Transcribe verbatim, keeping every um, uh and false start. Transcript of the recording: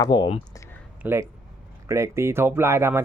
ผม เหล็ก เหล็กตีทบลายธรรม